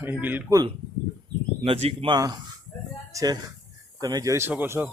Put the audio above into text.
બિલકુલ નજીકમાં છે. તમે જોઈ શકો છો.